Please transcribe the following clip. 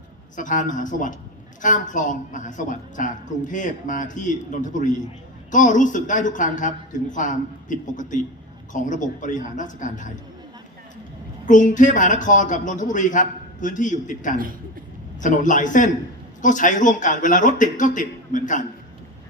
สะพานมหาสวัสดิ์ข้ามคลองมหาสวัสดิ์จากกรุงเทพมาที่นนทบุรี ก็รู้สึกได้ทุกครั้งครับถึงความผิดปกติของระบบบริหารราชการไทย กรุงเทพมหานครกับนนทบุรีครับ พื้นที่อยู่ติดกัน ถนนหลายเส้นก็ใช้ร่วมกันเวลารถติดก็ติดเหมือนกัน